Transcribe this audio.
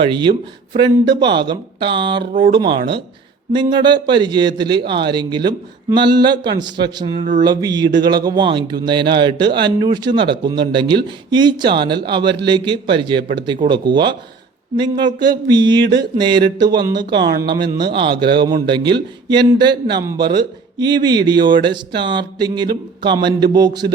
വഴിയും ഫ്രണ്ട് ഭാഗം ടാർ റോഡുമാണ്. നിങ്ങളുടെ പരിചയത്തിൽ ആരെങ്കിലും നല്ല കൺസ്ട്രക്ഷനിലുള്ള വീടുകളൊക്കെ വാങ്ങിക്കുന്നതിനായിട്ട് അന്വേഷിച്ച് നടക്കുന്നുണ്ടെങ്കിൽ ഈ ചാനൽ അവരിലേക്ക് പരിചയപ്പെടുത്തി കൊടുക്കുക. നിങ്ങൾക്ക് വീട് നേരിട്ട് വന്ന് കാണണമെന്ന് ആഗ്രഹമുണ്ടെങ്കിൽ എന്റെ നമ്പർ ഈ വീഡിയോയുടെ സ്റ്റാർട്ടിങ്ങിലും കമൻറ്റ് ബോക്സിലും.